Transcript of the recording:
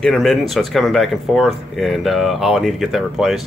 Intermittent, so it's coming back and forth, and I'll need to get that replaced.